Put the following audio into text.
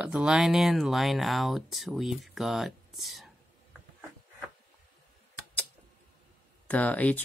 The line in, line out, we've got the